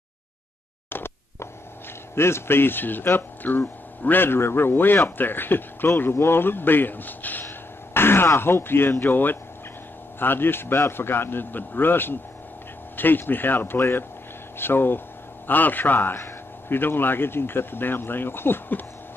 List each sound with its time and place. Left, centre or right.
0.8 s a sound: left
2.1 s speech: left
7.4 s speech: left